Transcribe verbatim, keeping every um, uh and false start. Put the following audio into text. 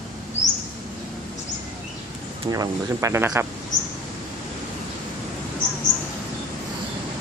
นี่กำลังขึ้นไปแล้วนะครับ